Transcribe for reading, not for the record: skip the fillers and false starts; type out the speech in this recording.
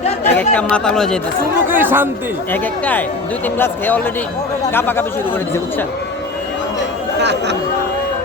এক একটা মাতাল হয়ে যেতেছে। শান্তি। এক একটায় 2-3 গ্লাস খেয়ে অলরেডি কাঁপাকাঁপি শুরু করে দিয়েছে, বুঝছেন?